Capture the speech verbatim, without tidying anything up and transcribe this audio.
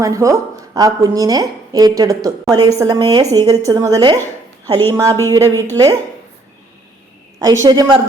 അൻഹു ആ കുഞ്ഞിനെ ഏറ്റെടുത്തു. അലൈഹി സ്വലമയെ സ്വീകരിച്ചത് മുതൽ ഹലീമ ബീവിയുടെ വീട്ടിൽ ഐശ്വര്യം വർദ്ധിച്ചു.